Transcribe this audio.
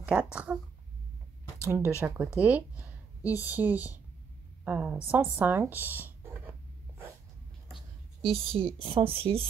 4, une de chaque côté. Ici 105, ici 106.